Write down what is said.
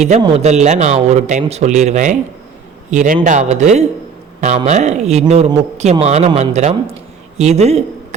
இதை முதல்ல நான் ஒரு டைம் சொல்லிடுவேன். இரண்டாவது நாம் இன்னொரு முக்கியமான மந்திரம், இது.